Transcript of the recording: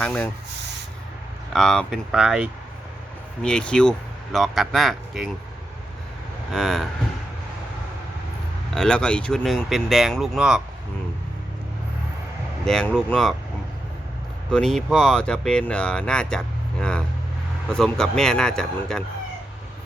ครั้งหนึ่ง เป็นปลา มีไอคิวหลอกกัดหน้าเก่ง แล้วก็อีกชุดหนึ่งเป็นแดงลูกนอก แดงลูกนอก ตัวนี้พ่อจะเป็นหน้าจัด ผสมกับแม่หน้าจัดเหมือนกัน